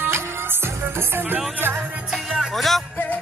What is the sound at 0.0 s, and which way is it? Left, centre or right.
Music, right.